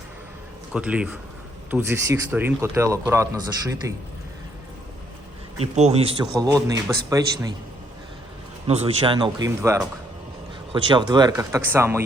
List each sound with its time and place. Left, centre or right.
0.7 s a man's voice: centre
5.7 s speech: right
6.3 s a man's voice: centre
8.6 s a man's voice: centre